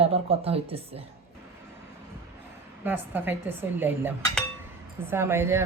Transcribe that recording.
আবার কথা হইতেছে। নাস্তা খাইতে চলে আইলাম জামাইরে।